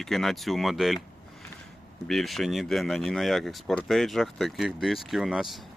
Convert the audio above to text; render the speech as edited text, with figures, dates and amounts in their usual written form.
Тільки на цю модель. Більше ніде, ні на яких спортейджах таких дисків у нас.